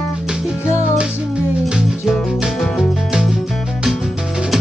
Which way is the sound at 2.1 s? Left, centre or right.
Centre.